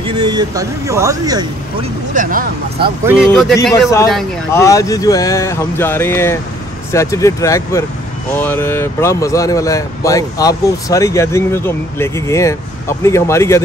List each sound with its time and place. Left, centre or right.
0.0 s speech: centre
2.1 s speech: right
3.3 s a man's voice: centre